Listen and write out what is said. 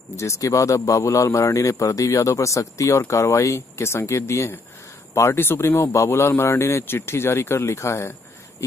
जिसके बाद अब बाबूलाल मरांडी ने प्रदीप यादव पर सख्ती और कार्रवाई के संकेत दिए हैं। पार्टी सुप्रीमो बाबूलाल मरांडी ने चिट्ठी जारी कर लिखा है,